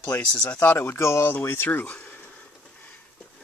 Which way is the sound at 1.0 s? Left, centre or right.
Left.